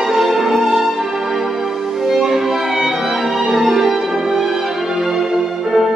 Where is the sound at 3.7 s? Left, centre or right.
Centre.